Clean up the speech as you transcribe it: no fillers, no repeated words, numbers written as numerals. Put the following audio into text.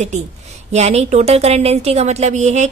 यानी total current density का मतलब ये है।